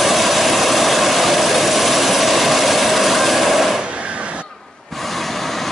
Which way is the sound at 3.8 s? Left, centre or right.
Right.